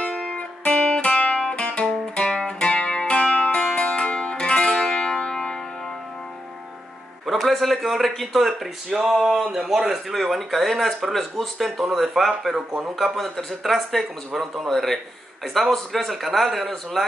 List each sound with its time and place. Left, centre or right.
0.1 s music: centre
0.4 s music: centre
7.2 s speech: centre